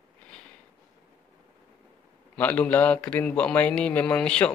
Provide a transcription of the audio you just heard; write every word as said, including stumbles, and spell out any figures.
Maklumlah, crane buat main ni memang syok.